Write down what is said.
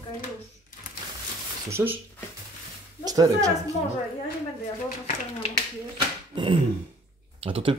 Już. Słyszysz? No to zaraz Cztery grzanki, może, ja nie będę jadła, bo wcale nie mam ochoty jeść. A to tylko.